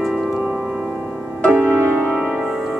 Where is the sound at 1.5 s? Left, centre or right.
Right.